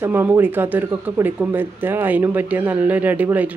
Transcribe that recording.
തമാമ കുടിക്കാത്തവർക്കൊക്കെ കുടിക്കുമ്പോഴത്തെ അതിനും പറ്റിയ നല്ലൊരു അടിപൊളിയായിട്ടുള്ള.